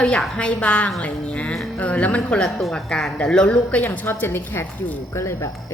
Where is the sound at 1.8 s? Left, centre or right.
Centre.